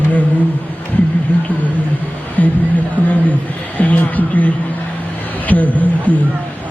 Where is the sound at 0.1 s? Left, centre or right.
Left.